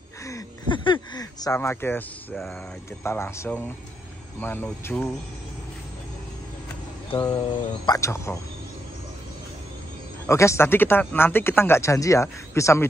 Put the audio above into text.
Sama guys, ya, kita langsung menuju ke Pak Joko. Oke guys, nanti kita nggak janji ya bisa.